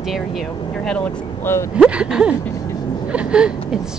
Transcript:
Dare you. Your head will explode. It's